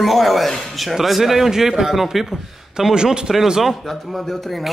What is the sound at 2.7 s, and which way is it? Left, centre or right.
A man's voice, centre.